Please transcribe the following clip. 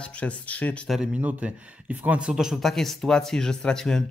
Przez 3-4 minuty i w końcu doszło do takiej sytuacji, że straciłem